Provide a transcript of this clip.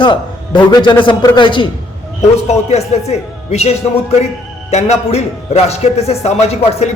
भव्य जनसंपर्काची पोच पावती असल्याचे विशेष नमूद करीत त्यांना पुढील राजकीय तसेच सामाजिक वाटचाली.